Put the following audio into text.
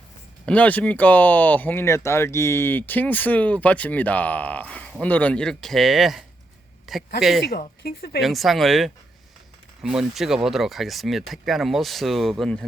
안녕하십니까, 홍인의 딸기 킹스 밭입니다. 오늘은 이렇게 택배 다시 찍어. 킹스베리. 영상을 한번 찍어 보도록 하겠습니다. 택배하는 모습은.